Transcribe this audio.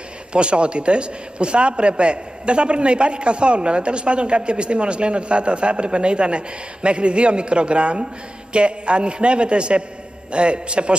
Ποσότητες που δεν θα έπρεπε να υπάρχει καθόλου, αλλά τέλος πάντων κάποιοι επιστήμονες λένε ότι θα έπρεπε να ήταν μέχρι 2 μικρογκράμμ και ανιχνεύεται σε